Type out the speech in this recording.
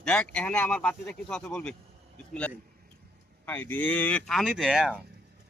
দেখ, এখানে আমার বাতিতে কিছু আছে বলবি। বিসমিল্লাহ। হাই রে, খানি দে।